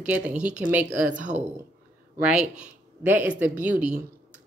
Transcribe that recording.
Together and he can make us whole, right? That is the beauty.